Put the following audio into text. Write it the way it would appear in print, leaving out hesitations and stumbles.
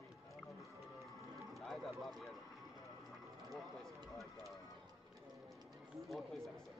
I don't know if it's still there. I had that lobby area. Old place, like old place episode.